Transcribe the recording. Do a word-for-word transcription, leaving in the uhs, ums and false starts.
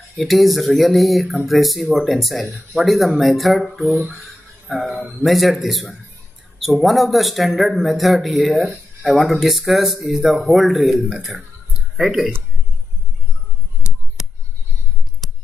It is really compressive or tensile. What is the method to uh, measure this one? So one of the standard method here I want to discuss is the hole drill method, right guys?